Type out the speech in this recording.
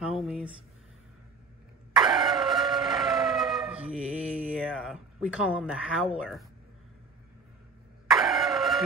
Homies. Yeah. We call him the Howler.